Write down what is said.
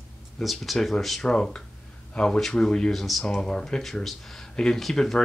This particular stroke, which we will use in some of our pictures. Again, keep it very